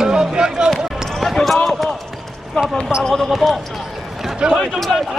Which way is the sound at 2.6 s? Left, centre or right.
Centre.